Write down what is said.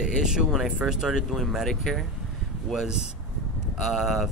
The issue when I first started doing Medicare was